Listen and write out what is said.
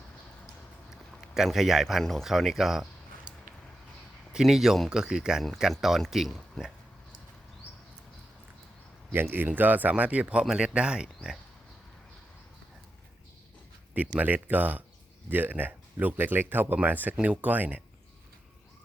การขยายพันธุ์ของเขานี่ก็ ที่นิยมก็คือการตอนกิ่งนะ อย่างอื่นก็สามารถที่จะเพาะเมล็ดได้นะ ติดเมล็ดก็เยอะนะลูกเล็ก ๆ เท่าประมาณสักนิ้วก้อยเนี่ย